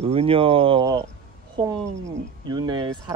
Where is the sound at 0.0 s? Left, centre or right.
Right.